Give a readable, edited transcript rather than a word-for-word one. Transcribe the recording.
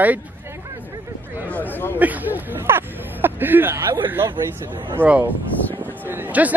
Right? Yeah, I would love racing it. Bro. Just